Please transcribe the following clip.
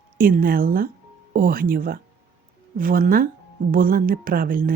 Інелла Огнєва. Вона була неправильна.